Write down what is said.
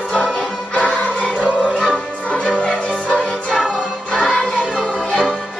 Bogiem, alleluja, swoją krew i swoje ciało, alleluja.